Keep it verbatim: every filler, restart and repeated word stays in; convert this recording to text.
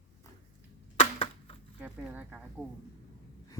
Kepe ra cái cô.